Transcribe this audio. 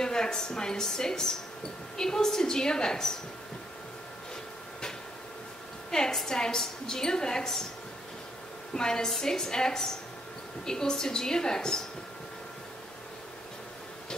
Of x minus 6 equals to g of x. X times g of x minus 6x equals to g of x.